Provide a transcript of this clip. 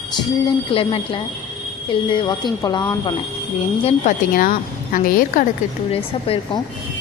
சில்லுன்னு கிளைமேட்டில் எழுந்து வாக்கிங் போகலான்னு போனேன். இது எங்கேன்னு பார்த்தீங்கன்னா, நாங்கள் ஏற்காடுக்கு 2 டேஸாக போயிருக்கோம்.